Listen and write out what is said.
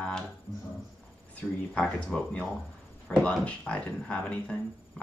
Had 3 packets of oatmeal. For lunch, I didn't have anything.